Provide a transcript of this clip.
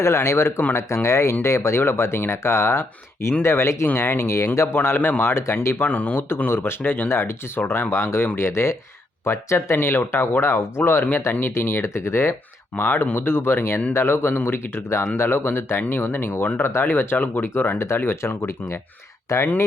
அனைவருக்கும் வணக்கங்க. இன்றைய பதிவில் பார்த்தீங்கன்னாக்கா, இந்த விலைக்குங்க நீங்கள் எங்கே போனாலுமே மாடு கண்டிப்பாக நான் 100க்கு 100% வந்து அடித்து சொல்கிறேன், வாங்கவே முடியாது. பச்சை தண்ணியில் விட்டால் கூட அவ்வளோ அருமையாக தண்ணி தீனி எடுத்துக்குது. மாடு முதுகு பாருங்க எந்த அளவுக்கு வந்து முறுக்கிட்டு இருக்குது. அந்த அளவுக்கு வந்து தண்ணி வந்து நீங்கள் 1.5 தாளி வச்சாலும் குடிக்கும், 2 தாளி வச்சாலும் குடிக்குங்க. தண்ணி.